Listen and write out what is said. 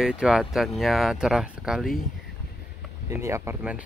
Cuacanya cerah sekali. Ini apartemen.